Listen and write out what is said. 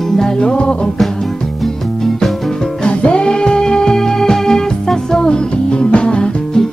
だろうか。風誘う今。